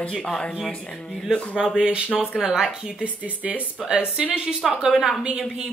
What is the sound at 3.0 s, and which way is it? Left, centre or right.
Speech, right.